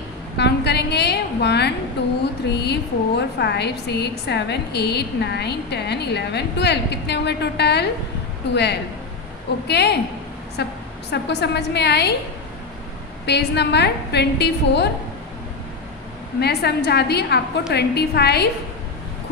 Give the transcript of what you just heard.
Count करेंगे 1 2 3 4 5 6 7 8 9 10 11 12। कितने हुए टोटल? 12। ओके, सबको समझ में आई? पेज नंबर 24 मैं समझा दी आपको। 25।